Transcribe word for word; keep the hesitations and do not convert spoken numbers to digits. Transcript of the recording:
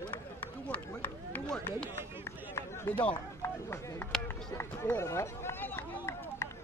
Good work, boy. Good work, baby. Big dog. Good work, baby. Yeah, right.